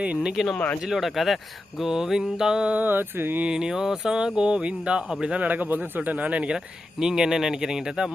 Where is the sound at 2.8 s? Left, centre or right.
Right.